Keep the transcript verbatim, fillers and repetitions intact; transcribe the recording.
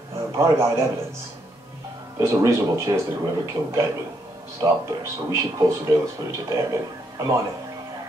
Uh, part of evidence. There's a reasonable chance that whoever killed Geitman stopped there, so we should pull surveillance footage if they have any. I'm on it.